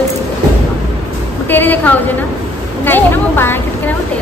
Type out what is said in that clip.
ମୁଁ ଟେରି ଦେଖାଯାଉଛି ନା? କାହିଁକି ନା ମୋ ବାଁ ଆଖି ଟିକେ।